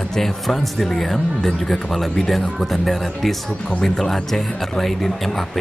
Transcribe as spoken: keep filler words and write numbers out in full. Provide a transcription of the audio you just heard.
Aceh Frans Delian dan juga Kepala Bidang Angkutan Darat Dishubkomintel Aceh Raidin M A P.